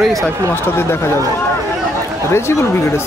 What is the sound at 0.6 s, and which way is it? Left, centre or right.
Speech, left.